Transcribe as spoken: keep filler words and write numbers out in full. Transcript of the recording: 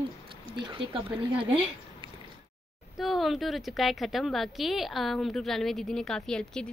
देखते कब बनेगा घर। तो होम टूर हो चुका है ख़त्म। बाकी होम टूर कराने में दीदी ने काफ़ी हेल्प की।